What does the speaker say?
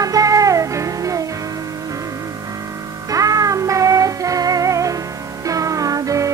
Baby's name. I may take my baby.